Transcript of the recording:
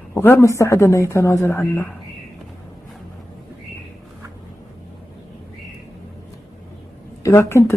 وغير مستعد أنه يتنازل عنه. إذا كنت.